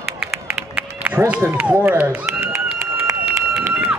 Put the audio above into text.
Tristan Flores.